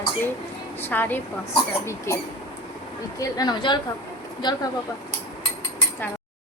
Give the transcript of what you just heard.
বাজে 5:30 বিকেল। বিকেল না, জল খাও, জল খাও বাবা।